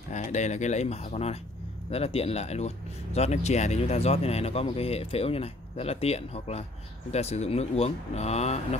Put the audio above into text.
Đấy, đây là cái lẫy mở của nó này, rất là tiện lợi luôn. Rót nước chè thì chúng ta rót như này, nó có một cái hệ phễu như này, rất là tiện, hoặc là chúng ta sử dụng nước uống đó, nó.